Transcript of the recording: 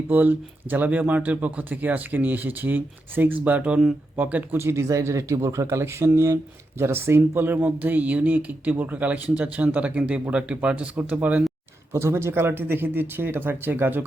People, Jalabiya মার্টের পক্ষ থেকে আজকে নিয়ে এসেছি 6 বাটন পকেট কুচি ডিজাইনের একটি বোরখার কালেকশন নিয়ে। যারা সিম্পলের মধ্যে ইউনিক একটি বোরখার কালেকশন চাচ্ছেন, তারা কিন্তু এই প্রোডাক্টটি পারচেস করতে পারেন। প্রথমে যে কালারটি দেখিয়ে দিচ্ছি, এটা থাকছে গাজর।